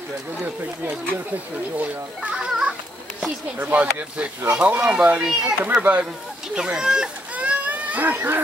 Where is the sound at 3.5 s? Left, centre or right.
Right.